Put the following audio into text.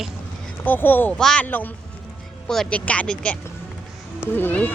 โอ้โห บ้านลม เปิดยากาศดึกอะ อื้อหือ